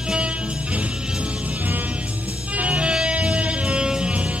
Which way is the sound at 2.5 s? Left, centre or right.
Right.